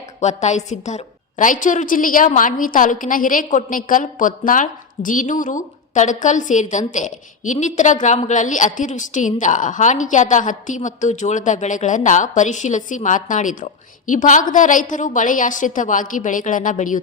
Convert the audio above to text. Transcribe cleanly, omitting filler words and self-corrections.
ಒತ್ತಾಯಿಸಿದ್ದರು. ರಾಯಚೂರು ಜಿಲ್ಲೆಯ ಮಾನ್ವಿ ತಾಲೂಕಿನ ಹಿರೇಕೊಟ್ನೆಕಲ್, ಪೊತ್ನಾಳ್, ಜೀನೂರು, ತಡಕಲ್ ಸೇರಿದಂತೆ ಇನ್ನಿತರ ಗ್ರಾಮಗಳಲ್ಲಿ ಅತಿವೃಷ್ಟಿಯಿಂದ ಹಾನಿಯಾದ ಹತ್ತಿ ಮತ್ತು ಜೋಳದ ಬೆಳೆಗಳನ್ನು ಪರಿಶೀಲಿಸಿ ಮಾತನಾಡಿದರು. ಈ ಭಾಗದ ರೈತರು ಮಳೆಯಾಶ್ರಿತವಾಗಿ ಬೆಳೆಗಳನ್ನು ಬೆಳೆಯುತ್ತಾರೆ.